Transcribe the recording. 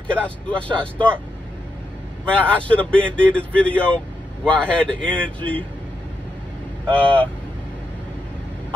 Should I start? Man, I should have been did this video while I had the energy.